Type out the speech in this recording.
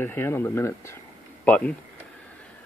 Hand on the minute button.